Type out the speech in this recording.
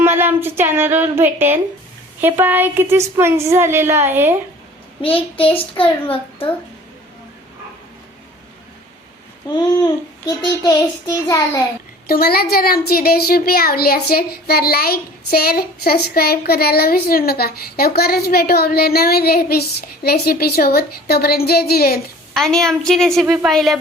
तुम्हाला आमच्या चॅनलवर भेटेल. हे पहा, हे किती स्पंज झालेलं आहे. मी एक टेस्ट करून बघतो. किती टेस्टी झालंय. तुम्हाला जर आमची रेसिपी आवडली असेल तर like, share, subscribe करायला विसरू नका. लवकरच भेटू आपल्या नवीन रेसिपी सोबत. तोपर्यंत जय जिनेंद्र. आणि आमची रेसिपी पाहिल्या.